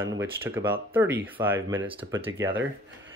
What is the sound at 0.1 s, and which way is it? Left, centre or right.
Speech, centre.